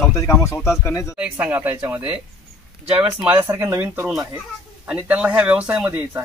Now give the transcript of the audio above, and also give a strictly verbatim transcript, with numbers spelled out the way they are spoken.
स्वतःची कामं स्वतःच करणे. एक सांगा आता याच्यामध्ये, ज्यावेळेस माझ्यासारखे नवीन तरुण आहेत आणि त्यांना ह्या व्यवसायामध्ये यायचं.